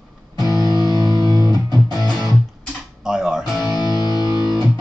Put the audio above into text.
IR.